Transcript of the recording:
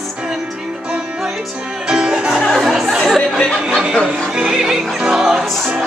Standing on my toes, singing the